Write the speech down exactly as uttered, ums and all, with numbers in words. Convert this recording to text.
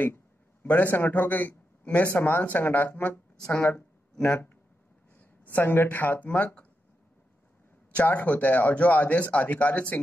बड़े संगठनों के में समान संगठनात्मक संगठनात्मक चार्ट होता है और जो आदेश आधिकारिक।